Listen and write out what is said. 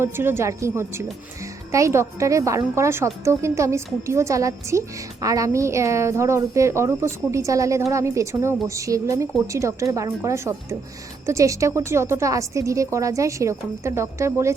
হচ্ছিলো, জার্কিং হচ্ছিলো। তাই ডক্টরের বারণ করা সত্ত্বেও কিন্তু আমি স্কুটিও চালাচ্ছি। আর আমি ধরো অরূপও স্কুটি চালালে ধরো আমি পেছনেও বসছি, এগুলো আমি করছি ডক্টরের বারণ করা সত্ত্বেও। তো চেষ্টা করছি যতটা আস্তে ধীরে করা যায় সেরকম। তো ডক্টর বলে।